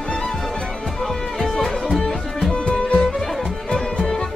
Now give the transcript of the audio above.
(no speech)